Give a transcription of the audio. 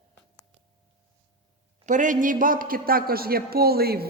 В передній бабці також є полий.